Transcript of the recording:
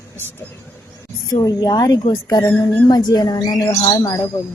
ಅಷ್ಟೇ. ಸೊ ಯಾರಿಗೋಸ್ಕರನೂ ನಿಮ್ಮ ಜೀವನವನ್ನು ನೀವು ಹಾಳು ಮಾಡೋಕೆ.